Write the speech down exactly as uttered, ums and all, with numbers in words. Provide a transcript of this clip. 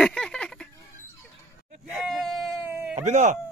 Abina.